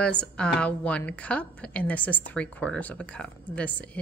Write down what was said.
Was 1 cup, and this is 3/4 of a cup. This